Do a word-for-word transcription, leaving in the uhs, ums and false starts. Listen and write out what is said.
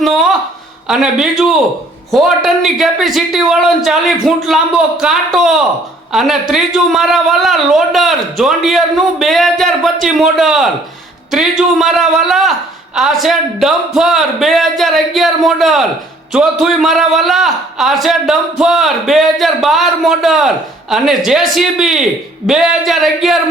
નો અને બીજું સો ટનની કેપેસિટી વાળો ચાલીસ ફૂટ લાંબો કાંટો અને ત્રીજું મારા વાલા લોડર જોન્ડિયરનું બે હજાર પચીસ મોડલ. ત્રીજું મારા વાલા આ છે ડમ્ફર બે હજાર અગિયાર મોડલ. ચોથું મારા વાલા આ છે ડમ્ફર બે હજાર બાર મોડલ અને જેસીબી બે હજાર અગિયાર.